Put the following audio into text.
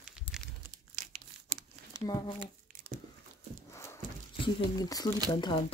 Tomorrow. See if I can get sleep on time.